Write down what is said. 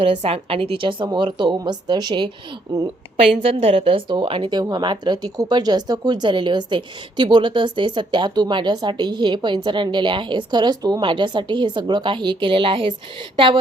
खरं सांग. आणि तिच्यासमोर तो मस्त असे पैंजण धरत असतो आणि तेव्हा मात्र ती खूपच जास्त खुश झालेली असते. ती बोलत असते, सत्या, तू माझ्यासाठी हे पैंजण आणलेले आहेस, खरंच तू माझ्यासाठी हे सगळं काही केलेलं आहेस. त्यावर.